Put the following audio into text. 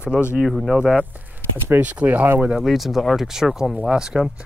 For those of you who know that, that's basically a highway that leads into the Arctic Circle in Alaska.